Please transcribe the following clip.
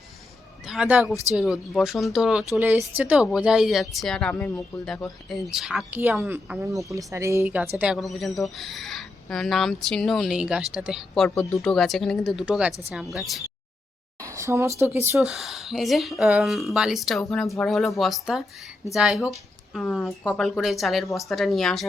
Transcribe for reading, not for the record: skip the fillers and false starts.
ধাঁধা করছে রোদ, বসন্ত চলে এসছে তো বোঝাই যাচ্ছে। আর আমের মুকুল দেখো, ঝাঁকি আমের মুকুল। স্যার এই গাছেতে এখনো পর্যন্ত নাম চিহ্নও নেই গাছটাতে। পরপর দুটো গাছ, এখানে কিন্তু দুটো গাছ আছে আম গাছ। সমস্ত কিছু এই যে বালিশটা ওখানে ভরা হলো বস্তা। যাই হোক, কপাল করে চালের বস্তাটা নিয়ে আসা।